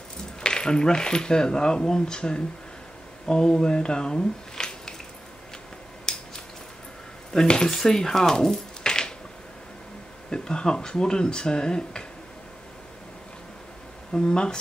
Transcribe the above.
And replicate that 1, 2, all the way down, then you can see how it perhaps wouldn't take a massive.